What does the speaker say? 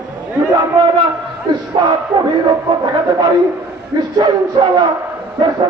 যদি আমরা এটা ইস্পাত কঠিন ঐক্য দেখাতে পারি, নিশ্চয়ই ইনশাআল্লাহ। দেশের।